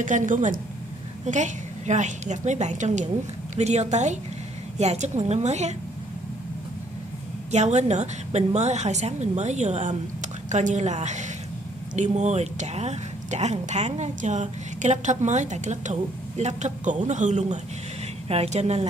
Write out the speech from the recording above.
Kênh của mình. Ok, rồi gặp mấy bạn trong những video tới và chúc mừng năm mới ha. Và quên nữa, mình mới hồi sáng mình mới vừa coi như là đi mua rồi trả trả hàng tháng á, cho cái laptop mới, tại cái laptop cũ nó hư luôn rồi. Rồi cho nên là.